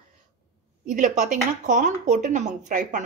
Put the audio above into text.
இதில் பார்த்தீங்கன்னா கார்ன் போட்டு நம்ம ஃப்ரை பண்ண.